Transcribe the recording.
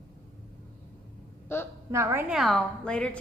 Not right now. Later.